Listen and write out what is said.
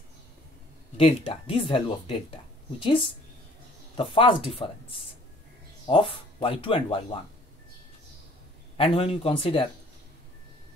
Delta, this value of delta, which is the first difference of y2 and y1. And when you consider